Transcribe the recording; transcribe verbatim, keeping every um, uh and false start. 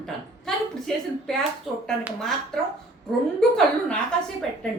కానీ ఇప్పుడు చేసిన ప్యాక్ చూడటానికి మాత్రం రెండు కళ్ళు నాకాసే పెట్టండి.